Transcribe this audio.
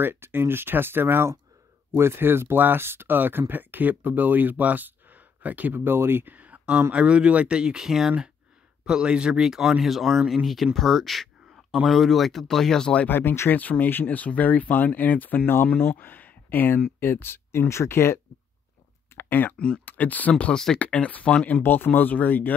And just test him out with his blast capabilities, blast capability. I really do like that you can put Laserbeak on his arm and he can perch. I really do like that he has the light piping transformation. It's very fun and it's phenomenal and it's intricate and it's simplistic and it's fun, and both of those are very good.